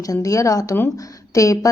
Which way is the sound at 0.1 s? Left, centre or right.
Left.